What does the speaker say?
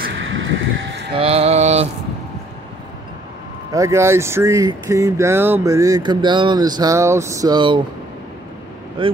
That guy's tree came down, but it didn't come down on his house, so I think